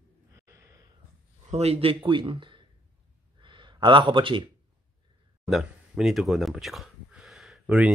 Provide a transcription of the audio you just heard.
Ay, the queen. Abajo, Pochi. Down. We need to go down, Pochico. We really